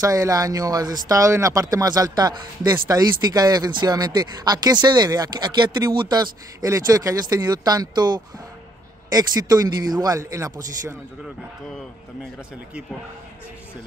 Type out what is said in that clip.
Del año, has estado en la parte más alta de estadística defensivamente. ¿A qué se debe? ¿A qué atributas el hecho de que hayas tenido tanto éxito individual en la posición? Yo creo que todo también gracias al equipo. Se